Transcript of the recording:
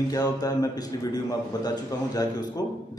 क्या होता है मैं पिछली वीडियो में आपको बता चुका हूँ, जाके उसको।